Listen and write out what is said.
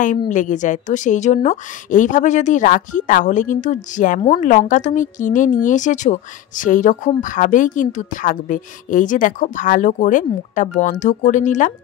Time লেগে যায়। তো সেই জন্য এইভাবে যদি রাখি তাহলে কিন্তু যেমন লঙ্কা তুমি কিনে নিয়ে এসেছো সেই রকমভাবেই কিন্তু থাকবে। এই যে দেখো ভালো করে মুখটা বন্ধ করে নিলাম।